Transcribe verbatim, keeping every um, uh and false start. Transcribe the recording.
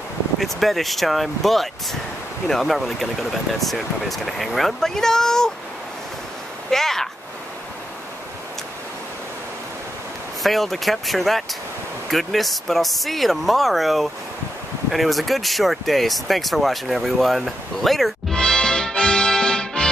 It's bedish time, but, you know, I'm not really gonna go to bed that soon. Probably just gonna hang around, but you know, yeah. Failed to capture that goodness, but I'll see you tomorrow. And it was a good short day, so thanks for watching, everyone. Later!